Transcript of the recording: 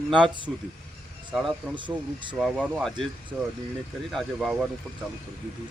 સોમનાથ સુધી 350 વૃક્ષ વાવવાનો આજે જ નિર્ણય કરીને આજે વાવવાનું પણ ચાલુ કરી દીધું.